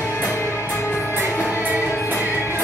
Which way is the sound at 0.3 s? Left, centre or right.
Left.